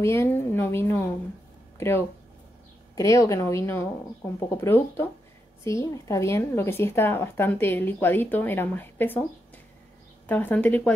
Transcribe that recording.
Bien, no vino, creo que no vino con poco producto, sí, está bien. Lo que sí está bastante licuadito, era más espeso. Está bastante licuadito.